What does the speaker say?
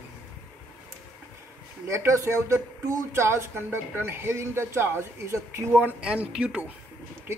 Let us have the two charge conductor having the charge is a Q1 and Q2.